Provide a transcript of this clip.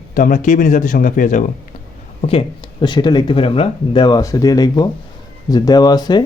তো আমরা কেভিনের জাতীয় সংখ্যা পেয়ে যাব। ওকে, তো সেটা লিখতে পারি আমরা দেওয়া আছে দিয়ে লিখবো যে দেওয়া আছে।